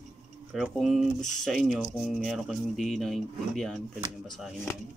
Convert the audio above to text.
Pero kung gusto sa inyo, kung meron kang hindi naiintindihan, pwede nyo basahin yan.